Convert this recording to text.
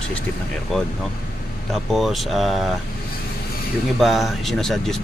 System ng aircon, no? Tapos yung iba sinasuggest.